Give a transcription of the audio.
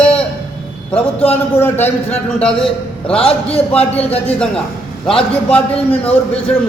ప్రభుత్వానికి కూడా టైం ఇచ్చినట్లు ఉంటుంది. రాజకీయ పార్టీలకు అతీతంగా రాజకీయ పార్టీలు మేము ఎవరు పిలిచడం.